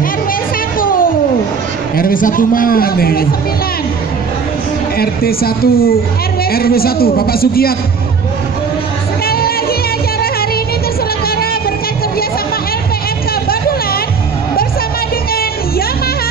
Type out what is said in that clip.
RW 1. RW 1 mana? 9. RT 1 RW 1 Bapak Sugiat. Sekali lagi acara hari ini terselenggara berkat kerjasama LPMK Bandulan bersama dengan Yamaha.